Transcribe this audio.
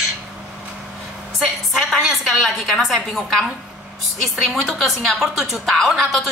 Saya tanya sekali lagi karena saya bingung. Kamu, istrimu itu ke Singapura 7 tahun atau